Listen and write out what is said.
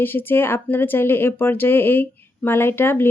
এসেছে। আপনারা চাইলে এ পর্যায়ে এই মালাইটা।